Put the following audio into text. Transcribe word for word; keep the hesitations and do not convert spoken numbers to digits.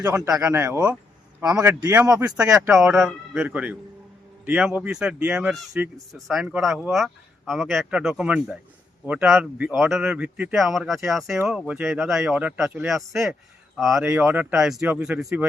যখন টাকা নেয় ও আমাকে ডিএম অফিস থেকে একটা অর্ডার বের করে, ও ডিএম অফিসের ডিএম এর সাইন করা হুয়া আমাকে একটা ডকুমেন্ট দেয়। ওটার অর্ডারের ভিত্তিতে আমার কাছে আসে। ও বলছে, এই দাদা, এই অর্ডারটা চলে আসছে আর এই অর্ডারটা এসডি অফিসে রিসিভ।